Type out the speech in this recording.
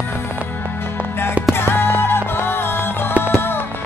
だからもう。